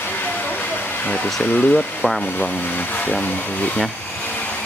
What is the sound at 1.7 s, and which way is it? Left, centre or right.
Speech, centre.